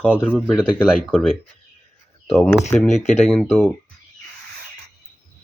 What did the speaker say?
Call ধরবে, video থেকে like করবে। তো মুসলিম লীগ এটা কিন্তু।